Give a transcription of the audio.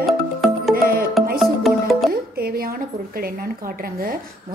இந்த மைசூர் போண்டாவுக்கு தேவையான பொருட்கள் என்னன்னு காட்டுறாங்க.